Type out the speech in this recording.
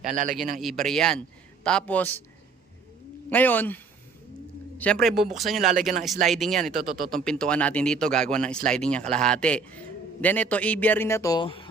Yan, lalagyan ng ivory yan. Tapos, ngayon, siyempre bubuksan nyo, lalagyan ng sliding yan. Ito, itong pintuan natin dito, gagawa ng sliding yan kalahati. Then ito, EBR rin na to.